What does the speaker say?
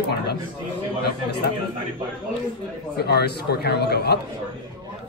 One of them. Nope, missed that. Our score counter will go up.